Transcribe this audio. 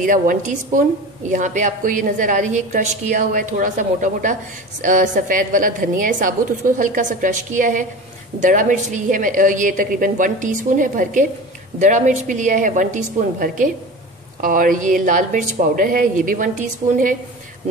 जीरा 1 टीस्पून, यहाँ पे आपको ये नज़र आ रही है, क्रश किया हुआ है थोड़ा सा मोटा मोटा सफ़ेद वाला धनिया है साबुत, उसको हल्का सा क्रश किया है। दड़ा मिर्च ली है ये तकरीबन 1 टीस्पून है भर के। दड़ा मिर्च भी लिया है 1 टीस्पून भर के। और ये लाल मिर्च पाउडर है, ये भी 1 टीस्पून है।